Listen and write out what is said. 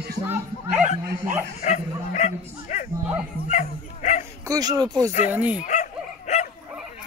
Štrah, Ana Blažević, Igor Vranković, Malena Puncanić. Kako je šlo lepo zdaj, a ni?